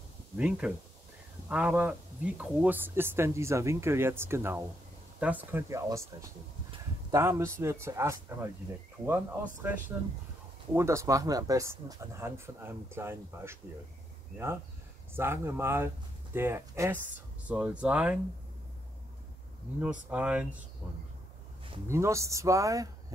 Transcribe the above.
Winkel. Aber wie groß ist denn dieser Winkel jetzt genau? Das könnt ihr ausrechnen. Da müssen wir zuerst einmal die Vektoren ausrechnen und das machen wir am besten anhand von einem kleinen Beispiel. Ja? Sagen wir mal, der S soll sein minus 1 und minus 2.